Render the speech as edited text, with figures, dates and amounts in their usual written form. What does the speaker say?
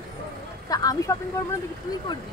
তা আমি শপিং করবো না তো তুই করবি?